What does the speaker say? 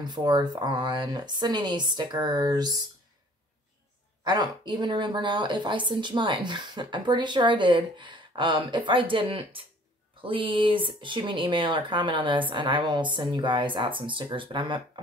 And forth on sending these stickers. I don't even remember now if I sent you mine. I'm pretty sure I did. If I didn't, please shoot me an email or comment on this and I will send you guys out some stickers. But I'm